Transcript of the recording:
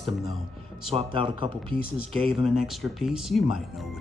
Though. Swapped out a couple pieces, gave him an extra piece. You might know.